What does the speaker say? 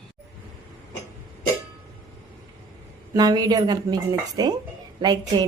నా వీడియోలు కనుక మీకు నచ్చితే లైక్ చేయండి.